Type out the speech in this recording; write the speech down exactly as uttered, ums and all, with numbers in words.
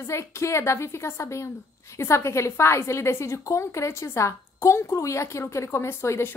Dizer que Davi fica sabendo. E sabe o que é que ele faz? Ele decide concretizar, concluir aquilo que ele começou e deixou.